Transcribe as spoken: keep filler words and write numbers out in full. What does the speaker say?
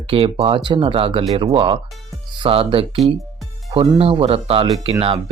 ಭಾಜನರಾಗಲಿರುವ ಸಾಧಕಿ ಹೊನ್ನಾವರ ತಾಲೂಕಿನ.